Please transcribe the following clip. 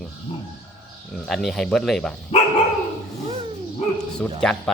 อันนี้ให้เบิดเลยบาดนี้ สุดจัดป